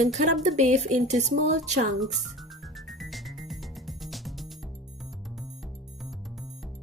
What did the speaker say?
Then cut up the beef into small chunks.